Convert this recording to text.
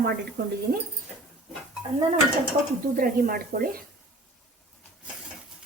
ಮಾಡಿಟ್ಕೊಂಡಿದ್ದೀನಿ. ಅನ್ನನ ಒಂದು ಸ್ವಲ್ಪ ಉದ್ದುದ್ರಾಗಿ ಮಾಡ್ಕೊಳ್ಳಿ.